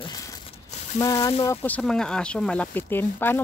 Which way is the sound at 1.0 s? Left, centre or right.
Centre.